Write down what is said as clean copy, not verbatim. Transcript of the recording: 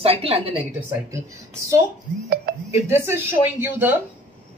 Cycle and the negative cycle. So if this is showing you the